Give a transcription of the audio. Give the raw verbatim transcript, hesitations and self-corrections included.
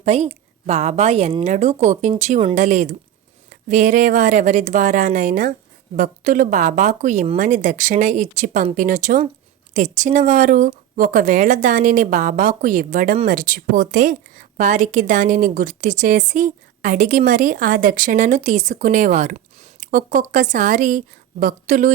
పై బాబా ఎన్నడూ కోపించి ఉండలేదు. వేరే వారెవరి ద్వారానైనా భక్తులు బాబాకు ఇమ్మని దక్షిణ ఇచ్చి పంపినచో తెచ్చినవారు ఒకవేళ దానిని బాబాకు ఇవ్వడం మరిచిపోతే వారికి దానిని గుర్తు చేసి అడిగి మరీ ఆ దక్షిణను తీసుకునేవారు. ఒక్కొక్కసారి భక్తులు.